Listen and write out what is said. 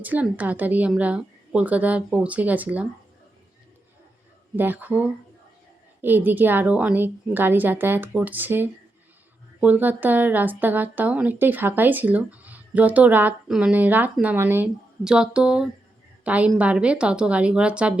ছিলাম, তাড়াতাড়ি আমরা কলকাতা পৌঁছে গেছিলাম। দেখো, এইদিকে আরও অনেক গাড়ি যাতায়াত করছে। কলকাতার রাস্তাঘাটটাও অনেকটাই ফাঁকাই ছিল। যত রাত, মানে রাত না, মানে যত টাইম বাড়বে তত গাড়ি ঘোড়ার চাপ।